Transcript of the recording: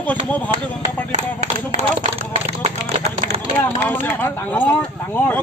কৈছোঁ, মই ভাৰতীয় জনতা পাৰ্টীৰ পৰা কৈছোঁ, মই ৰাস্তাটো বনোৱাৰ ক্ষেত্ৰত। এতিয়া আমাৰ মানে এটা ডাঙৰ ডাঙৰ।